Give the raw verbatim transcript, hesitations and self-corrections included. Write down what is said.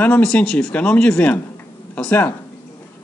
Não é nome científico, é nome de venda, tá certo?